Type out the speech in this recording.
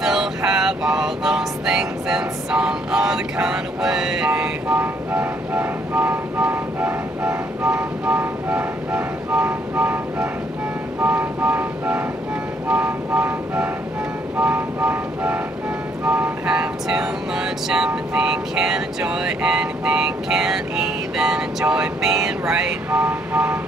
Still have all those things in some other kind of way. I have too much empathy, can't enjoy anything, can't even enjoy being right.